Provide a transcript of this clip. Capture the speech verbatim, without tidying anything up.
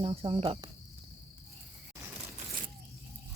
น้องสองดอก